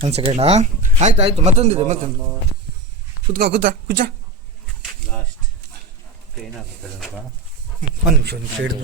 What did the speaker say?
ಒಂದು ಸೆಕೆಂಡಾ. ಆಯ್ತು ಆಯ್ತು, ಮತ್ತೊಂದಿದೆ, ಮತ್ತೊಂದು. ಕುತ್ಕೋ, ಕೂತ ಕುಚ್ಚ. ಲಾಸ್ಟ್ ಏನಾಗುತ್ತೆ ಸ್ವಲ್ಪ. ಒಂದು ನಿಮಿಷ, ಒಂದು ನಿಮಿಷ ಹಿಡಿದು.